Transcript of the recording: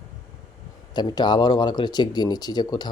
আমি একটু আবারও ভালো করে চেক দিয়ে নিচ্ছি যে কোথাও।